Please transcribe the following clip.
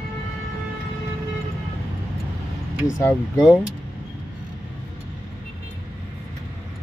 This is how we go.